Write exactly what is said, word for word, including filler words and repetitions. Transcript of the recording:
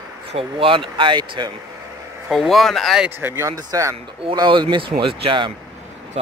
For one item. For one item, you understand? All I was missing was jam. So